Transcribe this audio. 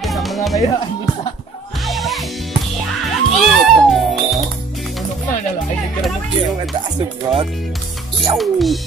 Sama ya. Untuk mana lah ini kira. Iya, eta asup got. Iau.